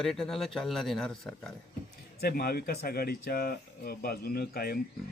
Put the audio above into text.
पर्यटनाला चालना देणारं सरकार आहे. साहेब, महाविकास आघाडीच्या बाजूनं कायम.